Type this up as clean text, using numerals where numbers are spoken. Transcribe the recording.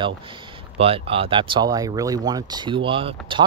But that's all I really wanted to talk.